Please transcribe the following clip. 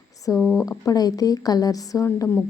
So అప్పుడైతే colours and.